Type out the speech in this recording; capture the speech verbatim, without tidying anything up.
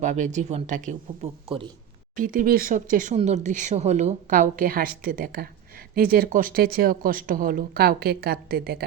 ভাবে জীবনটাকে উপভোগ করি। পৃথিবীর সবচেয়ে সুন্দর দৃশ্য হলো কাউকে হাসতে দেখা। নিজের কষ্টের চেয়েও কষ্ট হলো কাউকে কাঁদতে দেখা।